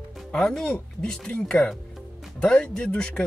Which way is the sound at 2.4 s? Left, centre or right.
Centre.